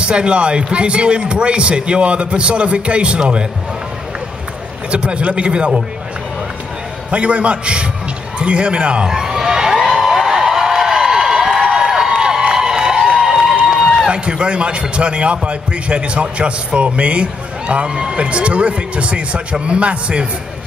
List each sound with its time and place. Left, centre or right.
0.0 s a man's voice: right
4.9 s a man's voice: right
7.1 s a man's voice: right
9.1 s a sound: centre
14.0 s a man's voice: right